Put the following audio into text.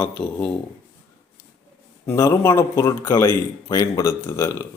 நறுமணப் பொருட்களை பயன்படுத்துதல்.